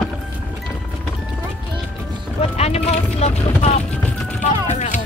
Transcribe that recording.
What animals love to hop around?